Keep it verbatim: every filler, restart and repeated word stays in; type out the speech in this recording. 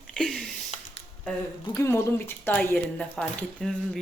Ee, Bugün modum bir tık daha yerinde, fark ettiniz mi?